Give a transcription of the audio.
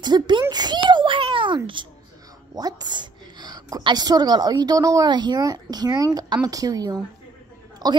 Flipping Cheeto hands! What? I swear to God, oh, you don't know what I'm hearing? I'm gonna kill you. Okay.